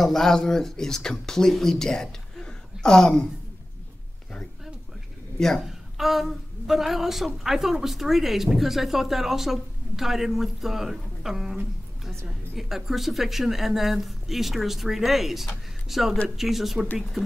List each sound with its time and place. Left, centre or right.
0.0 s speech: centre
5.6 s a woman's voice: centre
12.5 s a woman's voice: centre